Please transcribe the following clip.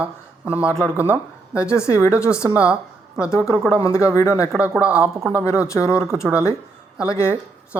మనం మాట్లాడుకుందాం. దయచేసి ఈ వీడియో చూస్తున్న ప్రతి ఒక్కరు కూడా ముందుగా వీడియోని ఎక్కడా కూడా ఆపకుండా మీరు చివరి వరకు చూడాలి. అలాగే.